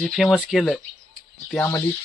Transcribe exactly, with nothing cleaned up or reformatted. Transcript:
जे फेमस केलं ते आम्हाला.